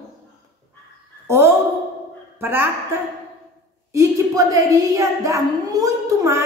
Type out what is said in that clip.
Ouro, prata, e que poderia dar muito mais.